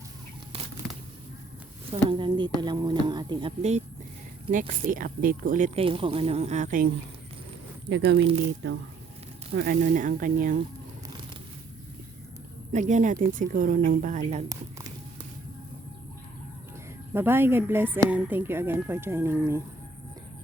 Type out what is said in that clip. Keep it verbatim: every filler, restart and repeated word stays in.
So hanggang dito lang muna ang ating update. Next, i-update ko ulit kayo kung ano ang aking gagawin dito. Or ano na ang kanyang, lagyan natin siguro ng balag. Bye-bye, God bless, and thank you again for joining me.